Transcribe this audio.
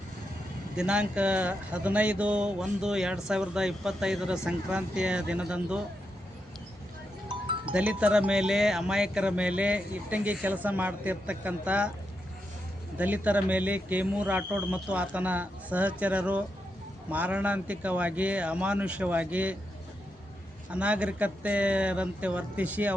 ದಿನಾಂಕ 15/1/2025ರ ಸಂಕ್ರಾಂತಿಯ ದಿನದಂದು ದಲಿತರ ಮೇಲೆ, ಅಮಾಯಕರ ಮೇಲೆ ಇಟ್ಟಂಗಿ ಕೆಲಸ ಮಾಡ್ತಿರ್ತಕ್ಕಂಥ ದಲಿತರ ಮೇಲೆ ಖೇಮು ರಾಠೋಡ್ ಮತ್ತು ಆತನ ಸಹಚರರು ಮಾರಣಾಂತಿಕವಾಗಿ, ಅಮಾನುಷ್ಯವಾಗಿ, ಅನಾಗರಿಕತೆರಂತೆ ವರ್ತಿಸಿ.